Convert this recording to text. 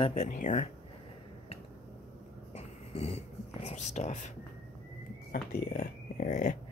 I've been here. Got some stuff at the area.